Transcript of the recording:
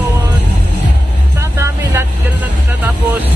Sa dami, lahat ganun nagtatapos.